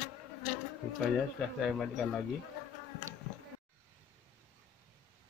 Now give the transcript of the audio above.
Rupanya sudah saya matikan lagi.